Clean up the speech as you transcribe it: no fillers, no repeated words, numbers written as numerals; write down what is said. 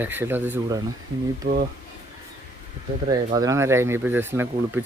രക്ഷയില്ലാത്ത ചൂടാണ്. ഇനിയിപ്പോൾ എത്രയായി? 11:30. ഇനിയിപ്പോൾ ജസ്റ്റിനെ കുളിപ്പിച്ച്.